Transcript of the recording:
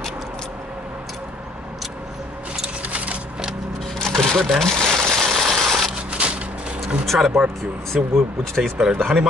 Pretty good, man. Let me try the barbecue. See which tastes better, the honey